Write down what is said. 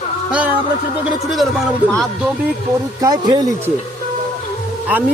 হ্যাঁ, আপনার ছেলে এখানে ছুটে গেল বাংলা। মাধ্যমিক পরীক্ষায় ফেল হয়েছে। আমি।